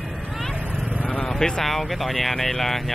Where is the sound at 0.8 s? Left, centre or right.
Right.